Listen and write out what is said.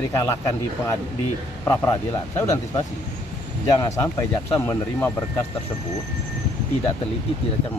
Dikalahkan di pra peradilan. Saya udah antisipasi. Jangan sampai jaksa menerima berkas tersebut tidak teliti, tidak cermat.